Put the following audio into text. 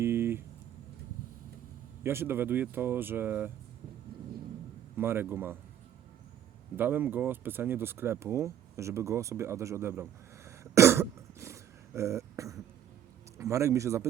I ja się dowiaduję to, że Marek go ma. Dałem go specjalnie do sklepu, żeby go sobie Adaś odebrał. Marek mi się zapytał,